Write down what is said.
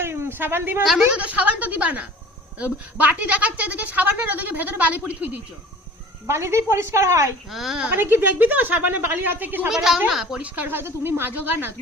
সাবান দিবা। তার মধ্যে তো সাবান তো দিবা না, বাটি দেখাচ্ছে এদিকে সাবানের, ওদিকে ভেতরে বালি পুরি থুই দিয়েছো। বালি দিয়ে পরিষ্কার হয়। হ্যাঁ। ওখানে কি দেখবি তো সাবানে বালি আছে কি সাবান আছে? তুমি যাও না, পরিষ্কার হয় তো তুমি মাজো গা না।